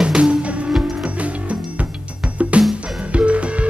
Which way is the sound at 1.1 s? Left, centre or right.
Right.